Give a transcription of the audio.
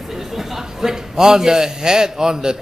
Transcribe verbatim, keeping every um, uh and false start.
But On the head, on the